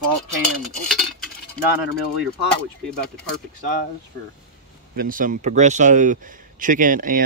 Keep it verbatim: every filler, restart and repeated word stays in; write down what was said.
Salt can nine hundred milliliter pot, which would be about the perfect size for even some Progresso chicken and.